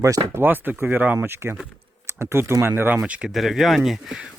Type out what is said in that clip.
Бачите, пластикові рамочки. Тут у мене рамочки дерев'яні.